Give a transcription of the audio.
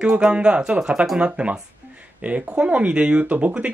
管がちょっと硬くなってます。好みで言うと僕的